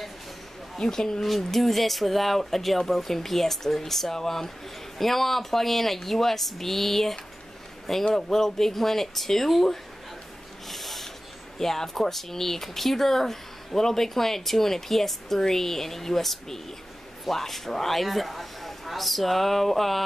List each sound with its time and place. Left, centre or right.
0.7 s speech: centre
1.4 s speech: centre
10.7 s a sound: centre
11.5 s speech: centre